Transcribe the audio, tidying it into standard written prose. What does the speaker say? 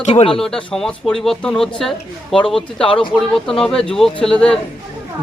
কি বলবেন? ভালো, এটা সমাজ পরিবর্তন হচ্ছে, পরবর্তীতে আরও পরিবর্তন হবে। যুবক ছেলেদের।